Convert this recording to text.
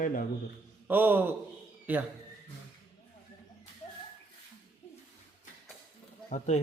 पाहिलं अगोदर. हो, या. आता.